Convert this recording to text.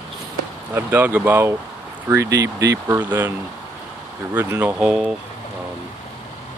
I've dug about 3 deep deeper than the original hole.